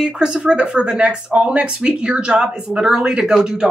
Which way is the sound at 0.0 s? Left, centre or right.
Centre.